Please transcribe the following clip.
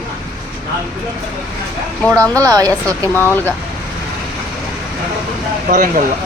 300 అసలుకి మామూలుగా. వరంగల్లో.